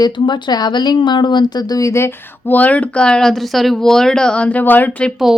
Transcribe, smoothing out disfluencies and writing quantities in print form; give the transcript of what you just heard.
ತುಂಬ ಟ್ರಾವೆಲಿಂಗ್ ಮಾಡುವಂಥದ್ದು ಇದೆ. ವರ್ಲ್ಡ್ ಅಂದರೆ, ಸಾರಿ, ವರ್ಲ್ಡ್ ಅಂದರೆ ವರ್ಲ್ಡ್ ಟ್ರಿಪ್.